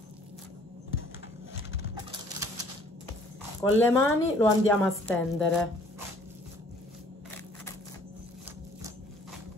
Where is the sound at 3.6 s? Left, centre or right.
Centre.